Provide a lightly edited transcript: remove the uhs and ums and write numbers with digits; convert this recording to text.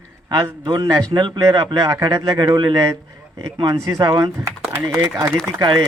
आज दोन national player आपल्या आखाड्यातल्या घडवलेले आहेत, एक मानसी सावंत आणि एक आदिती काळे.